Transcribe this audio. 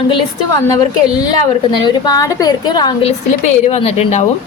List വന്നവർക്ക് എല്ലാവർക്കും തന്നെ ഒരുപാട് പേർക്ക് റാങ്ക് ലിസ്റ്റിൽ പേര് വന്നിട്ടുണ്ടാവും.